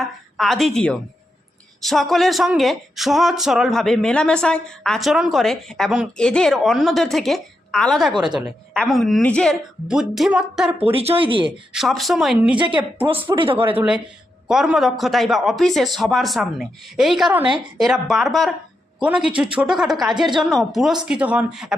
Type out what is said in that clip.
আদ্বিতীয়। সকলের সঙ্গে সহজ সরলভাবে মেলামেশায় আচরণ করে এবং এদের অন্যদের থেকে আলাদা করে তোলে এবং নিজের বুদ্ধিমত্তার পরিচয় দিয়ে সবসময় নিজেকে প্রস্ফুটিত করে তোলে কর্মদক্ষতায় বা অফিসে সবার সামনে। এই কারণে এরা বারবার কোনো কিছু ছোটোখাটো কাজের জন্য পুরস্কৃত হন।